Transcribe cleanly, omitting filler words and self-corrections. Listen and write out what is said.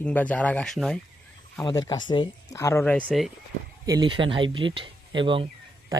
কিংবা জারা ঘাস নয়, আমাদের কাছে আরও রয়েছে এলিফ্যান্ট হাইব্রিড এবং।